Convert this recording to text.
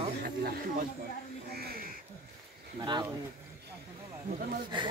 बराबर।